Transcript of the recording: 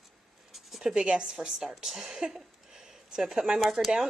Put a big S for start. So I put my marker down.